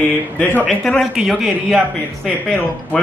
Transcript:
De hecho, este no es el que yo quería per se, pero fue